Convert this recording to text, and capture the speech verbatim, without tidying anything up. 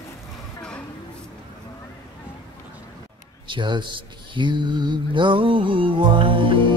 Just you know why.